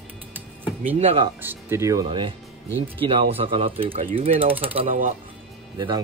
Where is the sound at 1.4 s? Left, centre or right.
Centre.